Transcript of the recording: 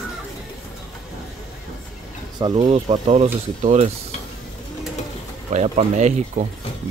Saludos para todos los suscriptores. Para allá, para México.